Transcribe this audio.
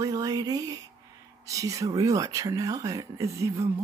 Lady. She's a realtor now and is even more.